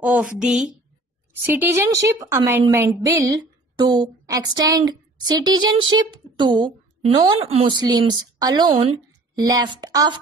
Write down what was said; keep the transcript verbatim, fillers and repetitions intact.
Of the Citizenship Amendment Bill to extend citizenship to non-Muslims alone left after.